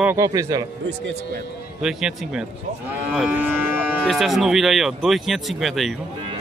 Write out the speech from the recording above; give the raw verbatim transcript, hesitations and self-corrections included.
Qual, qual o preço dela? dois mil quinhentos e cinquenta. dois mil quinhentos e cinquenta. Olha. Esse dessa novilha aí, ó, dois mil quinhentos e cinquenta aí, viu?